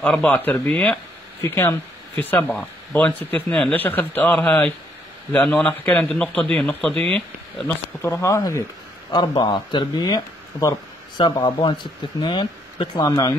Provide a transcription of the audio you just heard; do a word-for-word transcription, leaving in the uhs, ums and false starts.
أربعة تربيع في كم؟ في سبعة point ستة اثنين. ليش أخذت R هاي؟ لأنه أنا حكيت عند النقطة D، النقطة D نص قطرها هذيك. أربعة تربيع ضرب سبعة point ستة اثنين بيطلع معي.